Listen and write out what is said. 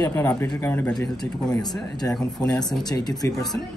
আপনার আপডেটের কারণে ব্যাটারি হেলথটা একটু কমে গেছে। এটা এখন ফোনে আছে হচ্ছে 83%।